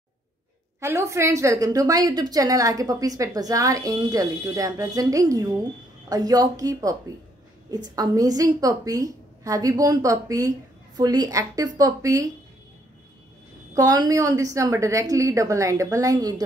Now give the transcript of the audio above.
Hello friends, welcome to my YouTube channel RK Puppies Pet Bazaar in Delhi. Today I am presenting you a Yorkie puppy. It's amazing puppy, heavy bone puppy, fully active puppy. Call me on this number directly, 99998.